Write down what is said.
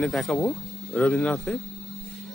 দেখাবো রবীন্দ্রনাথের।